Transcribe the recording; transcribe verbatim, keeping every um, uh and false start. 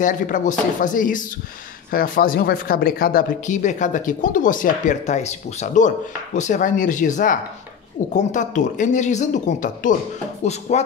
Serve para você fazer isso. A fase um vai ficar brecada aqui, brecada aqui. Quando você apertar esse pulsador, você vai energizar o contator. Energizando o contator, os quatro